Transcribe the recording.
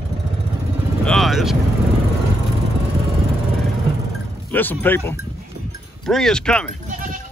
All right, let's go. Listen, people. Bree is coming.